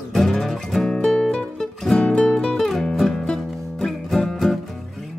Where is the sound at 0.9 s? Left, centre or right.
Centre.